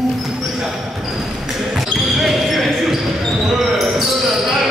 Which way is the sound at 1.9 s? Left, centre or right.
Centre.